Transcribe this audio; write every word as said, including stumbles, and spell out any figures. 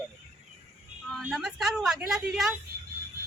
અ, નમસ્કાર, હું વાઘેલા દિવ્યા.